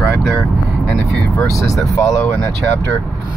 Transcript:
There and a few verses that follow in that chapter.